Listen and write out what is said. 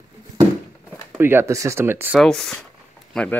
We got the system itself. My bad.